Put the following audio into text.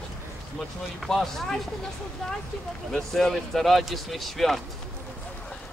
Смачної Пасхи, веселих та радісних свят.